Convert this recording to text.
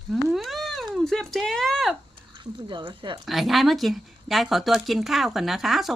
แซ่บแซ่บ ผู้เดียวก็แซ่บ อ่ะยายมากิน ยายขอตัวกินข้าวก่อนนะคะ